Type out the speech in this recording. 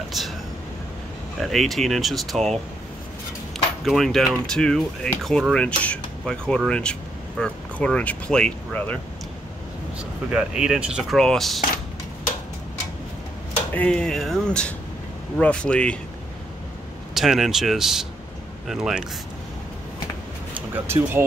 At 18 inches tall, going down to a quarter inch by quarter inch, or quarter inch plate rather. So we've got 8 inches across and roughly 10 inches in length. I've got two holes.